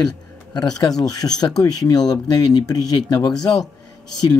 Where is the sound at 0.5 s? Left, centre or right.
Left.